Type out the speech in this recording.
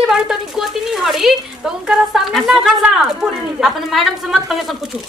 बारू तनी गोतनी हड़ी तो उनकरा सामने ना सुना सा बोले नहीं जा। अपन मैडम से मत कहियो सब कुछ।